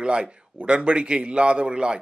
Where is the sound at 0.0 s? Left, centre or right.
Right.